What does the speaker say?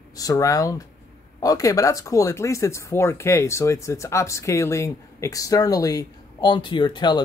Surround. Okay, but that's cool. At least it's 4K, so it's upscaling externally onto your television.